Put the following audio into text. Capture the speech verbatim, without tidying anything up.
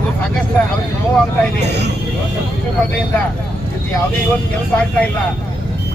ಸಾಕಷ್ಟು ಅವ್ರಿಗೆ ನೋವಾಗ್ತಾ ಇದೆ. ಇವತ್ತು ಕೊರತೆಯಿಂದ ಇವತ್ತು ಯಾವುದೇ ಇವತ್ತು ಕೆಲಸ ಆಗ್ತಾ ಇಲ್ಲ.